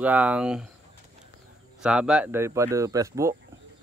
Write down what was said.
Orang sahabat daripada Facebook.